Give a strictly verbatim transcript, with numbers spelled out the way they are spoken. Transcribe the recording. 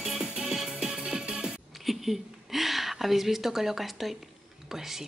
¿Habéis visto qué loca estoy? Pues sí.